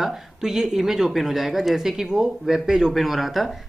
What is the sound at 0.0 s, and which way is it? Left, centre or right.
Speech, centre.